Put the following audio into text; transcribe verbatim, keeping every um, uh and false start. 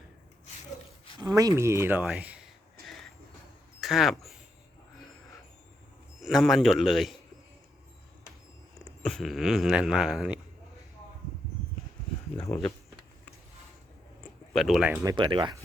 ไม่มีรอย คราบ น้ำมันหยดเลย แน่นมากนะนี่ แล้วผมจะ เปิดดูอะไรไม่เปิดดีกว่า